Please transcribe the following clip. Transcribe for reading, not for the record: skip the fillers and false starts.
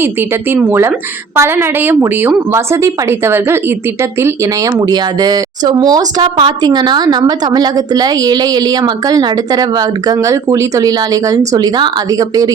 இத்திட்டத்தின் மூலம் பலனடைய முடியும். வசதி படைத்தவர்கள் இத்திட்டத்தில் இணைய முடியாது. ஸோ மோஸ்ட்டாக பார்த்தீங்கன்னா நம்ம தமிழகத்தில் ஏழை எளிய மக்கள், நடுத்தர வர்க்கங்கள், கூலி தொழிலாளிகள்னு சொல்லி தான் அதிக பேர்.